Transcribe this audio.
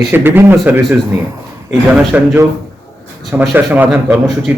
দেশে বিভিন্ন সার্ভিসেস নিয়ে এই জনসংযোগ সমস্যা সমাধান কর্মসূচি।